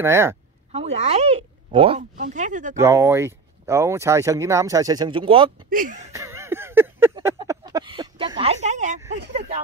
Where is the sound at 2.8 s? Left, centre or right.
Centre.